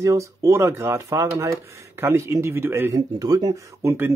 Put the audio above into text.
Celsius oder Grad Fahrenheit, kann ich individuell hinten drücken und bin